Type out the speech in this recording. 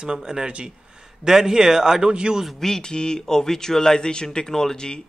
Energy. Then here I don't use VT or virtualization technology.